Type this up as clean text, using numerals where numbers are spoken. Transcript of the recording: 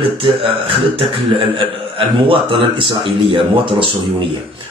أخذتك المواطنة الإسرائيلية، المواطنة الصهيونية.